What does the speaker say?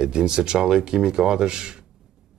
E din se ça lloj kimikatesh.